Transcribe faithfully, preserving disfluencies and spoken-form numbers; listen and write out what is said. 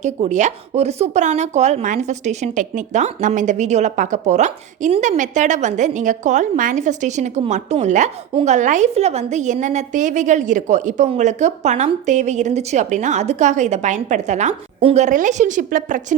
கூடிய ஒரு சூப்பரான கால் மேனிஃபெஸ்டேஷன் டெக்னிக் தான் நம்ம இந்த வீடியோவில் பார்க்க போகிறோம். இந்த மெத்தடை வந்து நீங்கள் கால் மேனிஃபெஸ்டேஷனுக்கு மட்டும் இல்லை, உங்கள் லைஃப்பில் வந்து என்னென்ன தேவைகள் இருக்கோ, இப்போ உங்களுக்கு பணம் தேவை இருந்துச்சு அப்படின்னா அதுக்காக இதை பயன்படுத்தலாம். உங்கள் ரிலேஷன்ஷிப்பில் பிரச்சனை.